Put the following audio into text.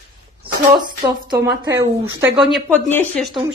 Zostaw to, Mateusz, tego nie podniesiesz, to.